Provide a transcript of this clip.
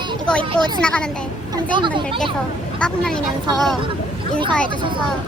이거 입고 지나가는데 현지인분들께서 따봉 날리면서 인사해주셔서.